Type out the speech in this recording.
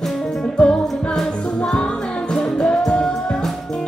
And all the nights so warm and tender.